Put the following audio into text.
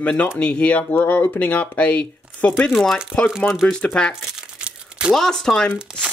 Monotony here. We're opening up a Forbidden Light Pokemon Booster Pack. Last time,